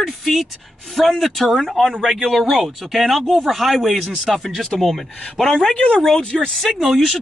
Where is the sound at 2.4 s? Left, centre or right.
Centre.